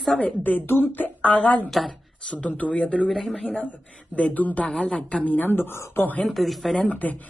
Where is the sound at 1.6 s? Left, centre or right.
Centre.